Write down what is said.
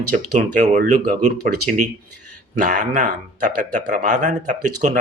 చెప్తుంటే ఒళ్ళు గగురు పొడిచింది. నాన్న అంత పెద్ద ప్రమాదాన్ని తప్పించుకుని.